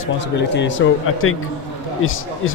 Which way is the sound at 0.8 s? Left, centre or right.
Left.